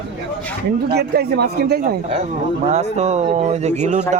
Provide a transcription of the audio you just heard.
কিন্তু কিনতে আইছে, মাছ কিনতে আইছে? মাছ তো ওই যে গিলুর।